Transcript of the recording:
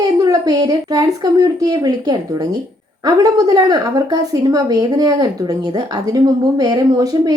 എന്നുള്ള പേര് ട്രാൻസ് കമ്മ്യൂണിറ്റിയെ വിളിക്കാൻ തുടങ്ങി. അവിടെ മുതലാണ് അവർക്ക് ആ സിനിമ വേദനയാകാൻ തുടങ്ങിയത്. അതിനു മുമ്പും വേറെ മോശം.